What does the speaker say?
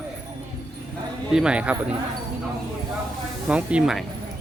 ปีใหม่ครับอันนี้ น้องปีใหม่